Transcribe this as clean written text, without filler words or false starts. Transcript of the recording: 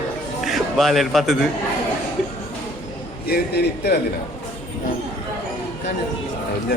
ಬಾಲೆನ್ ಪತ್ತದು. ಇತ್ತರ ದಿನ.